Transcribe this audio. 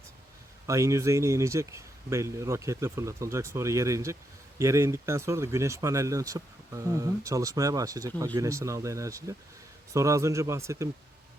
Ayın yüzeyine inecek belli, roketle fırlatılacak, sonra yere inecek. Yere indikten sonra da güneş panellerini açıp çalışmaya başlayacak güneşten aldığı enerjiyle. Sonra az önce bahsettiğim